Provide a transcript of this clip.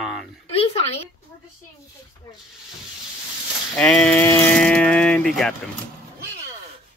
Really funny. We're just seeing who takes third. And he got them.